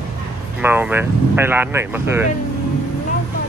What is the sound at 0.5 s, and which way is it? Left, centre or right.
Speech, centre.